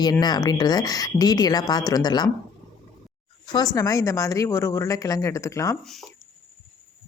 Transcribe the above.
என்ன அப்படின்றத டீட்டெயிலாக பார்த்துட்டு வந்துடலாம். ஃபர்ஸ்ட் நம்ம இந்த மாதிரி ஒரு உருளைக்கிழங்கு எடுத்துக்கலாம்.